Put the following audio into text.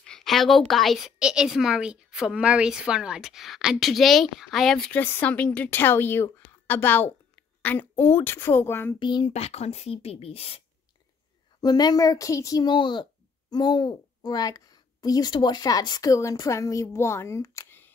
Hello guys, it is Murray from Murray's Funland, and today I have just something to tell you about an old program being back on CBeebies. Remember Katie Morag? We used to watch that at school in primary 1.